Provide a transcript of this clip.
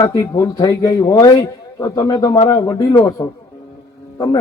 ભૂલ થઈ ગઈ હોય તો તમે તો મારા વડીલો છો, તમને.